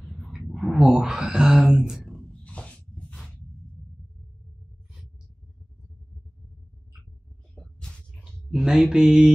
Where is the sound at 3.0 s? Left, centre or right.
Centre.